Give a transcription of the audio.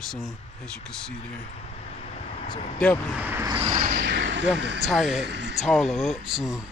Some, as you can see there. So definitely the tire had to be taller up some.